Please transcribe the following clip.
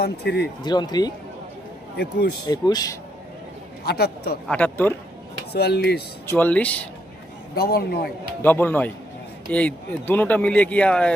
13। 013। 21। 21। 78। 78। 44। 44। 99। 99। এই দুটোটা মিলিয়ে কি?